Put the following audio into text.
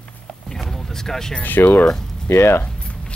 You have a little discussion. Sure. Yeah.